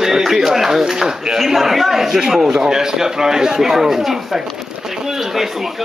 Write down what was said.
Peter, just hold it up. Yes, you got a prize. It's recording.